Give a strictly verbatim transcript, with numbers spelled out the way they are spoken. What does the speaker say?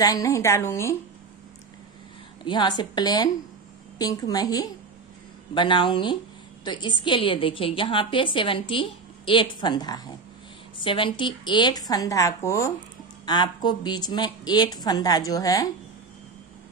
Design नहीं डालूंगी, यहाँ से प्लेन पिंक में ही बनाऊंगी। तो इसके लिए देखिए यहाँ पे सेवेंटी एट फंदा है। सेवेंटी एट फंदा को आपको बीच में एट फंदा जो है।